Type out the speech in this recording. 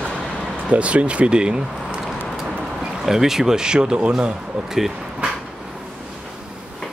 The syringe feeding, and which we will show the owner. Okay.